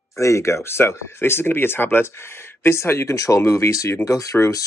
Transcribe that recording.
There you go. So this is going to be a tablet. This is how you control movies. So you can go through,